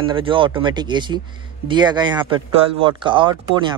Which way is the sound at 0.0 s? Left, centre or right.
Centre.